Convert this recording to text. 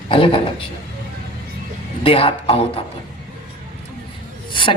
आलं का लक्षात? देहात आहोत आपण.